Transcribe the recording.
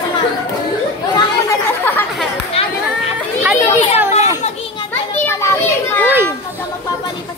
Ano bisa ulit? Mag-ingat ka lang palagi, ma'am. Uy! Huwag ka magpapalipas.